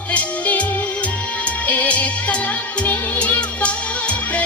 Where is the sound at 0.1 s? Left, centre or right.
Centre.